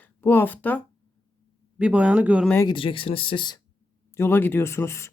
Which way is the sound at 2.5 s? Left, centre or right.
Centre.